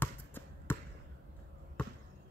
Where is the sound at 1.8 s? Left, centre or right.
Centre.